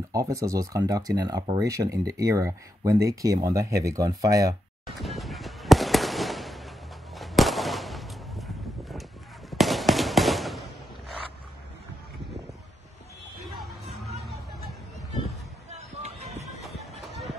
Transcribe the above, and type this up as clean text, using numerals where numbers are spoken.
Officers was conducting an operation in the area when they came under heavy gunfire.